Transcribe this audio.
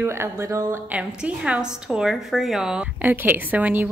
A little empty house tour for y'all. Okay, so when you